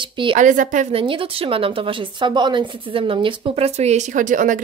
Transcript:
Śpi, ale zapewne nie dotrzyma nam towarzystwa, bo ona niestety ze mną nie współpracuje, jeśli chodzi o nagrywanie.